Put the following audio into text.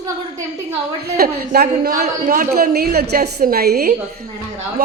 కూడా టెంప్టింగ్ అవ్వట్లేదు. నాకు నోట్లో నీళ్ళు వచ్చేస్తున్నాయి. వస్తున్నాయి, నాకు.